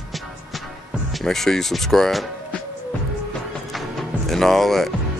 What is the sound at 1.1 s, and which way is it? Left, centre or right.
Speech, centre.